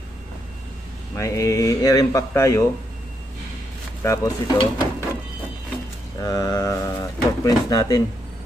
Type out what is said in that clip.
May air impact tayo. Tapos ito, torque wrench natin.